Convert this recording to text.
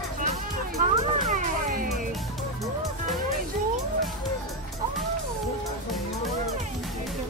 Hi. Hi.